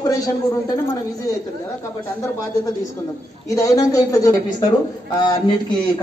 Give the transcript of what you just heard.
Cooperation కూడా ఉంటేనే మనం ఈజీ అవుతుంది కదా. కాబట్టి అందరు బాధ్యత తీసుకుందాం. ఇది అయినాక ఇట్లా చేపిస్తారు అన్నిటికీ.